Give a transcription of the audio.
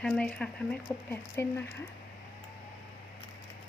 ทำเลยค่ะทำให้ครบ8เส้นนะคะ